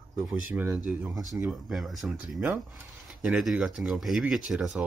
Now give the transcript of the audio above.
그리고 보시면은 이제 영상 쓰는 김에 말씀을 드리면 얘네들 같은 경우 베이비 개체라서.